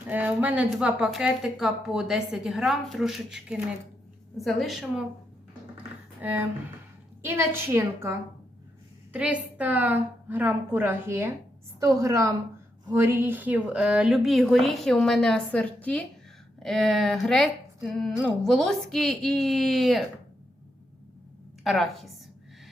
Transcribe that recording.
У мене два пакетика по 10 грам, трошечки не залишимо. І начинка 300 грам кураги, 100 грам горіхів. Любі горіхи у мене асорті, ну, волоські і арахіс.